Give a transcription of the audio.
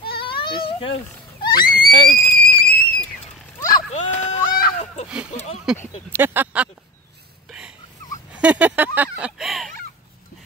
Here she comes. Here she goes. Oh!